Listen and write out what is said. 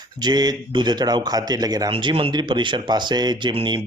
જે દૂધે તળાવ ખાતે, એટલે કે રામજી મંદિર પરિસર પાસે જેમની.